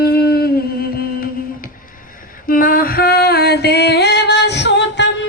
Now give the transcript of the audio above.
మహాదేవసుతం.